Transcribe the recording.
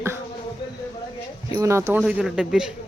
ಇವು ನಾವು ತೊಗೊಂಡು ಹೋಗಿದ್ವಲ್ಲ ಡಬ್ಬಿ ರೀ.